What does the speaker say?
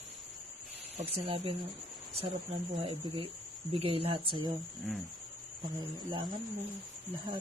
Pag sinabing sarap ng buhay, bigay lahat sa'yo. Pangangailangan mo, lahat.